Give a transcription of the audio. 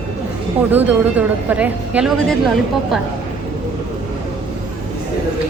ಓಡೋದು ಓಡೋದು ಓಡೋದು ಬರೇ. ಎಲ್ಲಿ ಹೋಗೋದಿದ್ ಲಾಲಿಪಾಪ?